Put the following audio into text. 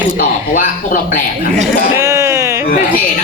อยู่ต่อเพราะว่าพวกเราแปลกค่ะ โอเคนะ